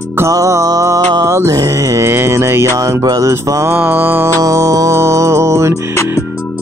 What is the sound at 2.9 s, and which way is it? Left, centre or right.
Mantra, right.